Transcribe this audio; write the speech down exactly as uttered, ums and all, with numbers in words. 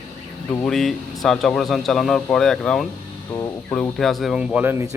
ডুবুরি search operation চালানোর পরে এক রাউন্ড তো উপরে উঠে আসে এবং বলে নিচে।